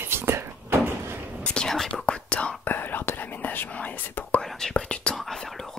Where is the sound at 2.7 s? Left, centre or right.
Left.